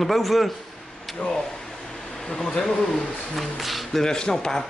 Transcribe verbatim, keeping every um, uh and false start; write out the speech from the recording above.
Naar boven. Ja, dan komt het helemaal goed. Er even snel een paar.